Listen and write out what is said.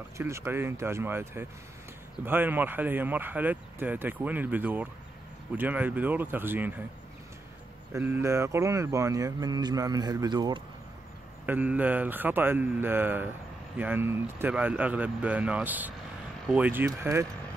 كلش قليل الإنتاج مالتها. بهاي المرحلة هي مرحلة تكوين البذور وجمع البذور وتخزينها. القرون البانية من نجمع منها البذور، الخطأ يعني تبع الأغلب ناس هو يجيبها.